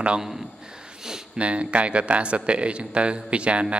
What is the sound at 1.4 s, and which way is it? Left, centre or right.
A man's voice, right.